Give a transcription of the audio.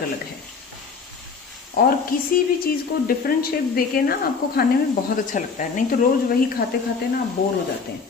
अलग है। और किसी भी चीज़ को डिफरेंट शेप देके ना आपको खाने में बहुत अच्छा लगता है, नहीं तो रोज़ वही खाते खाते ना आप बोर हो जाते हैं।